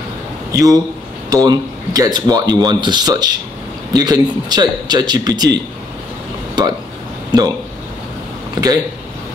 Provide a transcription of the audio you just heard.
You don't get what you want to search. You can check ChatGPT, but no. Okay?